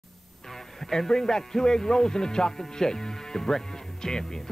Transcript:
And bring back 2 egg rolls and a chocolate shake. The Breakfast of Champions.